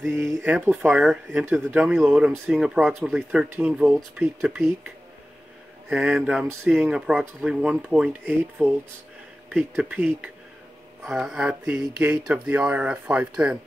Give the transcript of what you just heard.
The amplifier into the dummy load, I'm seeing approximately 13 volts peak to peak, and I'm seeing approximately 1.8 volts peak to peak at the gate of the IRF510.